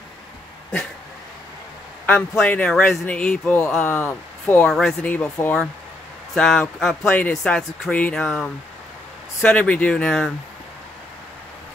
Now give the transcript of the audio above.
I'm playing a Resident Evil 4, Resident Evil 4. So I played Assassin's Creed. So did we do now?